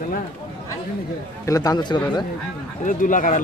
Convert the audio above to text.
এগুলোর দাম যাচ্ছে কত করে? 2 লাখ 2.5।